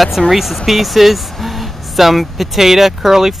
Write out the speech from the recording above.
Got some Reese's Pieces, some potato curly